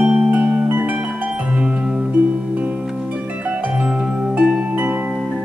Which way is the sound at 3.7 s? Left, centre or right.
Centre.